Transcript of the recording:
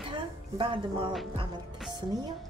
بعد ما عملت الصينية.